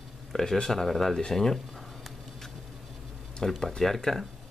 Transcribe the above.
Preciosa, la verdad, el diseño. El patriarca.